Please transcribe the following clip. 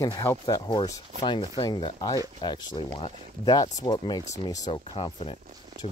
Can help that horse find the thing that I actually want. That's what makes me so confident to